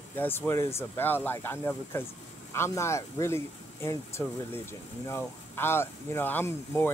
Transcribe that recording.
That's what it's about. Like, I never, because I'm not really into religion, you know. I'm more